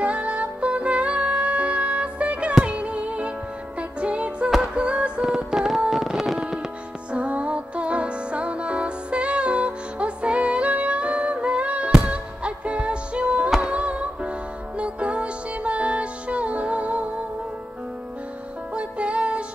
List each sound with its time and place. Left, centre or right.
0.0 s music: right; by 6.4 s centre
7.1 s music: right
18.8 s music: right